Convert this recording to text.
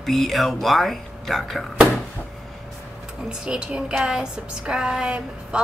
BLY.com. And stay tuned, guys. Subscribe.